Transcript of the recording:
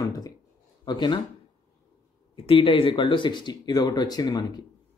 ఉంటుంది. ఓకేనా? Theta is equal to 60, ఇది ఒకటి వచ్చింది మనకి.